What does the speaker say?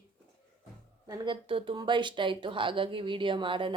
ನನಗಂತೂ ತುಂಬ ಇಷ್ಟ ಆಯಿತು, ಹಾಗಾಗಿ ವಿಡಿಯೋ ಮಾಡೋಣ.